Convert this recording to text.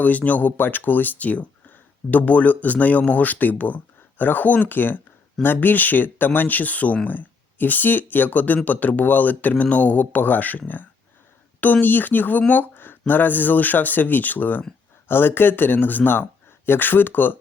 Із нього пачку листів до болю знайомого штибу, рахунки на більші та менші суми, і всі як один потребували термінового погашення. Тон їхніх вимог наразі залишався ввічливим, але Кеттерінг знав, як швидко.